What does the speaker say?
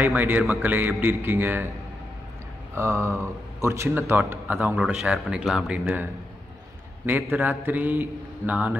Hi my dear மக்களே, எப்படி இருக்கீங்க? ஒரு சின்ன தாட், அதான் உங்களோட ஷேர் பண்ணிக்கலாம் அப்படின்னு. நேற்று ராத்திரி நான்.